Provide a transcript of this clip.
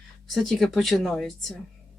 Все тільки починається.